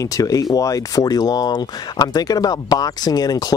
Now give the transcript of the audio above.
To 8 wide, 40 long. I'm thinking about boxing in and